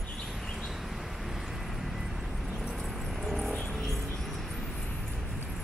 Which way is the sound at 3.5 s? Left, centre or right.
Left.